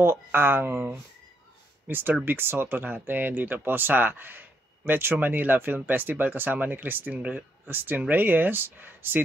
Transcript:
Ang Mr. Vic Sotto natin dito po sa Metro Manila Film Festival kasama ni Cristine Reyes, si